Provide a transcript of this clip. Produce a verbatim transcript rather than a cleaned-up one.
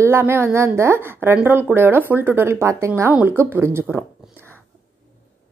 எல்லாமே வந்து அந்த ரெண்டு ரோல் கூடையோட ஃபுல் டுட்டோரியல் பார்த்தீங்கன்னா உங்களுக்கு புரிஞ்சுக்கிறோம்.